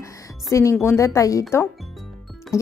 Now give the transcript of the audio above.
sin ningún detallito.